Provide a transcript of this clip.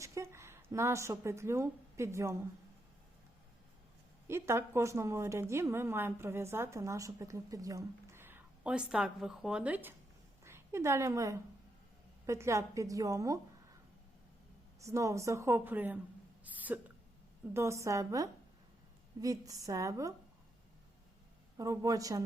Нашу петлю підйому. І так в кожному ряді ми маємо пров'язати нашу петлю підйому. Ось так виходить. І далі ми петля підйому знов захоплюємо до себе, від себе, робоча.